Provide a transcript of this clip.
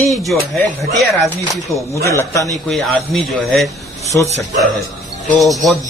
जो है घटिया राजनीति तो मुझे लगता नहीं कोई आदमी जो है सोच सकता है। तो बहुत।